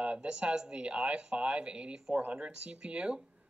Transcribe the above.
This has the i5 8400 CPU.